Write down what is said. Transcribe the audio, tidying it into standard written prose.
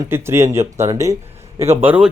23 అని చెప్తున్నారండి. ఇక బరువు.